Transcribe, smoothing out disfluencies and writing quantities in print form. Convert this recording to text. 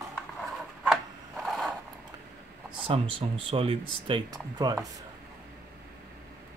Samsung Solid State Drive.